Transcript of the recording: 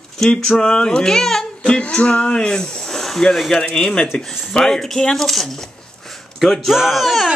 Keep trying. Again. Keep trying. You gotta aim at the fire. Blow at the candle, honey. Good job.